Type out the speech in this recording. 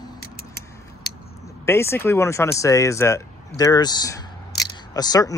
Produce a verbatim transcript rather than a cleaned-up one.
Basically what I'm trying to say is that there's a certain